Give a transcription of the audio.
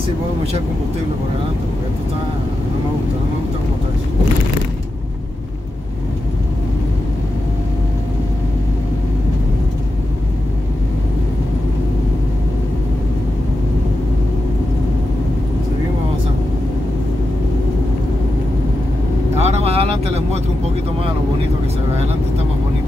Si podemos echar combustible por adelante, porque esto está, no me gusta cómo está eso. Seguimos avanzando. Ahora más adelante les muestro un poquito más lo bonito que se ve. Adelante está más bonito.